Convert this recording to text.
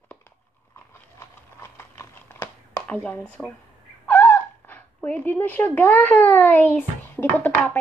Ayan, so, pwede na siya, guys. Hindi ko to.